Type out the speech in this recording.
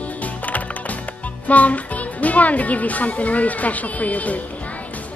Mom, we wanted to give you something really special for your birthday.